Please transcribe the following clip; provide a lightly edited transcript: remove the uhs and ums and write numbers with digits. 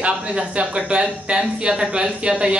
आपने जहाँ से आपका 12th 10th किया था, 12th किया था, या।